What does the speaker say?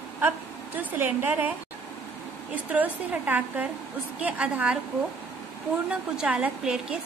अब जो सिलेंडर है स्रोत से हटाकर उसके आधार को पूर्ण कुचालक प्लेट के